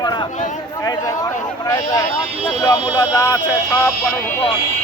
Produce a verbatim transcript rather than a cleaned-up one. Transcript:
এই যে গণভবন, এই যে চুলা মুলা যা আছে সব গণভবন।